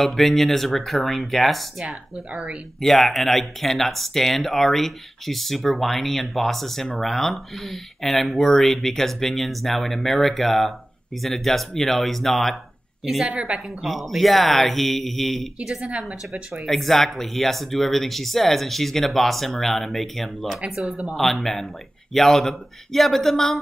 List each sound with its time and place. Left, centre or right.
0.0 s speech: centre
13.3 s a woman's voice: right
13.8 s speech: centre
15.7 s speech: centre
16.6 s speech: centre
20.4 s speech: centre
21.2 s a man's voice: centre